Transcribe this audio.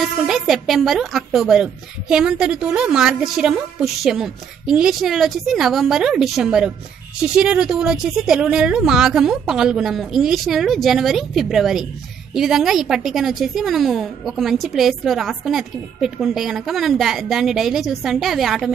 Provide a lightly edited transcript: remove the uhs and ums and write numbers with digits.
చూసుకుంటే September, October. హేమంత ఋతువులో మార్గశిరము, పుష్యము. English నెలలు వచ్చేసి నవంబరు, డిసెంబరు. శిశిర ఋతువులో వచ్చేసి తెలుగు నెలలు మాఘము, పాల్గుణము. ఇంగ్లీష్ నెలలు జనవరి, ఫిబ్రవరి. ఈ విధంగా ఈ పట్టికను వచ్చేసి మనము ఒక మంచి ప్లేస్లో రాసుకుని అతికి పెట్టుకుంటే కనుక మనం దాన్ని డైలీ చూస్తుంటే అవి ఆటోమేటిక్.